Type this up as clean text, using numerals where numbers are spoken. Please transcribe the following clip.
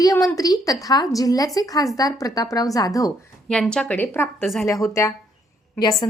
मंत्री तथा जिल्ह्याचे खासदार प्रतापराव जाधव यांच्याकडे प्राप्त झाल्या होत्या. या.